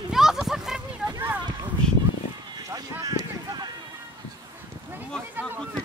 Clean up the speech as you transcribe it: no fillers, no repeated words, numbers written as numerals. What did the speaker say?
Jo, zase první, dobrá.